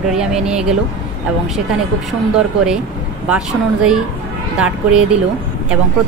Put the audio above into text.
অডিটোরিয়ামে নিয়ে গেল এবং সেখানে খুব সুন্দর করে ভার্সন অনুযায়ী দাঁড় করিয়ে দিল এবং।